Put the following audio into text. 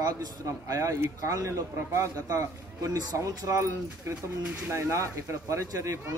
ప్రార్థిస్తున్నాం. అయా, ఈ కాలనీలో ప్రభా గత కొన్ని సంవత్సరాల క్రితం నుంచి నాయన ఇక్కడ పరిచర్య.